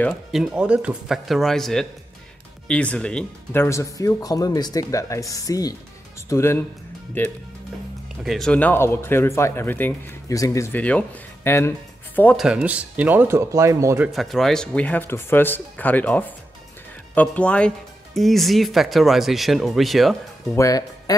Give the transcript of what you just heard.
In order to factorize it easily, there is a few common mistakes that I see student did. Okay, so now I will clarify everything using this video. And four terms, in order to apply moderate factorize, we have to first cut it off, apply easy factorization over here, where